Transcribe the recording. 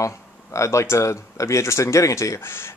I'd be interested in getting it to you.